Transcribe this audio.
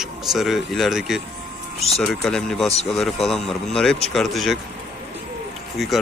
Sarı ilerideki sarı kalemli baskaları falan var. Bunları hep çıkartacak. Fuki.